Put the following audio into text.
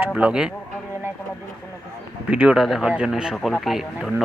ব্লগে। ভিডিওটা দেখার জন্য সকলকে ধন্যবাদ।